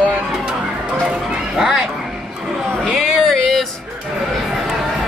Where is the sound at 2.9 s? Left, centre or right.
Centre.